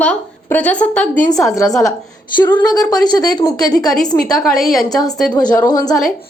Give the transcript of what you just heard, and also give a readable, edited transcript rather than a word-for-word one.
प्रजासत्ताक दिन साजरा झाला. शिरूर नगर परिषदेत मुख्याधिकारी स्मिता काळे यांच्या हस्ते ध्वजारोहण झाले.